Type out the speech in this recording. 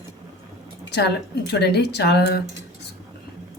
చాలా చూడండి, చాలా.